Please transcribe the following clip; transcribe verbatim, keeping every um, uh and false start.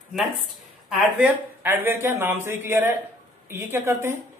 Next adware. Adware क्या, नाम से ही क्लियर है, ये क्या करते हैं?